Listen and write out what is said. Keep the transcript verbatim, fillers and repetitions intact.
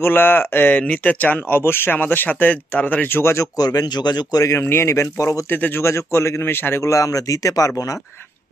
গুলা নিতে চান অবশ্যই আমাদের সাথে তাড়াতাড়ি যোগাযোগ করবেন, যোগাযোগ করে কিন্তু নিয়ে নেবেন। পরবর্তীতে যোগাযোগ করলে কিন্তু এই শাড়িগুলো আমরা দিতে পারবো না।